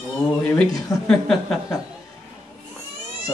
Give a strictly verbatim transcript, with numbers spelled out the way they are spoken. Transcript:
Oh, here we go.